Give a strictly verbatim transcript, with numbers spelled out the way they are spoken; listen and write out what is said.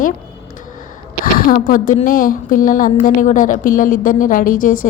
పొద్దున్నే పిల్లలందరినీ కూడా, పిల్లలిద్దరిని రెడీ చేసే.